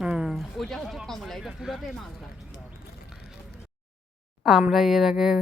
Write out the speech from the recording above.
ওইটা হচ্ছে কমলা, এটা পুরোটাই মালটা। আমরা এর আগে।